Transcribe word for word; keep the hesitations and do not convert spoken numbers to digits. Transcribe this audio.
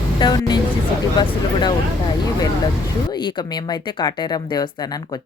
Town నుంచి city బస్సులు కూడా ఉంటాయి, వెళ్ళొచ్చు. ఇక మేమైతే కాటేరమ్మ దేవస్థానానికి వచ్చాము.